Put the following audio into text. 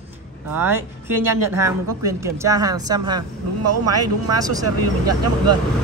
Đấy, khi anh em nhận hàng mình có quyền kiểm tra hàng, xem hàng, đúng mẫu máy, đúng mã số series mình nhận nhé mọi người.